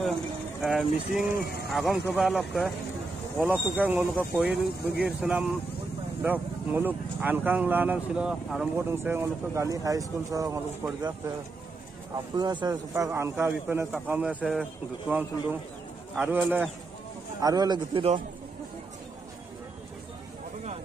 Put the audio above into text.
Mising Agom Kébang lokké, olokké ngolukké poyir bígír sunam dok ngoluk ankang lanam silo arombo dung sé ngolukké Gali High School so ngoluk porjak sé. Appíngé sé supak anka bipéné takamé sé gíkumam suldung. Aru élé, aru élé gítído.